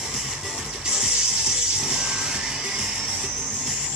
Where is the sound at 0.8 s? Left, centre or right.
Centre.